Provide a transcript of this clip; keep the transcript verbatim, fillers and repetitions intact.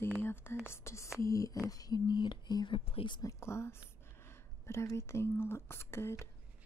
Of this to see if you need a replacement glass, but everything looks good.